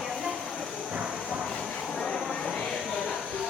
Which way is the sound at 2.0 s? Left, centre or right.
Centre.